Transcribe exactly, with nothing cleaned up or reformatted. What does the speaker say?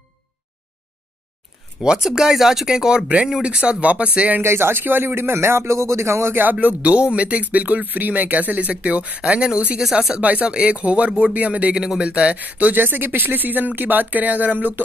What's up guys, आ चुके हैं एक और brand new video के साथ वापस से। एंड गाइस आज की वाली वीडियो में मैं आप लोगों को दिखाऊंगा कि आप लोग दो मिथिक्स बिल्कुल फ्री में कैसे ले सकते हो। एंड then उसी के साथ साथ भाई साहब एक होवर बोर्ड भी हमें देखने को मिलता है। तो जैसे कि पिछले सीजन की बात करें अगर हम लोग, तो